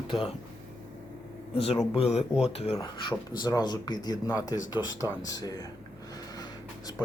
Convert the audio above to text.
Та зробили отвір, щоб зразу під'єднатись до станції.